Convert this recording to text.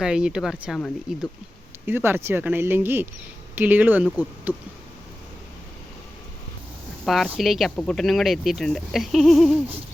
കഴിഞ്ഞിട്ട് പറിച്ചാൽ മതി. ഇത് പറിച്ച് വെക്കണം, ഇല്ലെങ്കിൽ കിളികൾ വന്ന് കൊത്തും. പാർക്കിലേക്ക് അപ്പുക്കുട്ടനും കൂടെ എത്തിയിട്ടുണ്ട്.